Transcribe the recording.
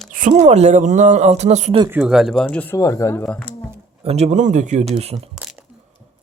Su mu var Lera? Bunun altına su döküyor galiba. Önce su var galiba. Önce bunu mu döküyor diyorsun?